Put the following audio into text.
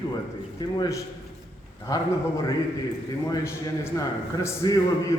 Ти можеш гарно говорити, ти можеш, я не знаю, красиво вірувати.